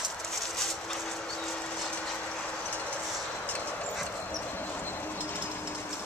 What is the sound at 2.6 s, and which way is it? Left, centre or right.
Train, left.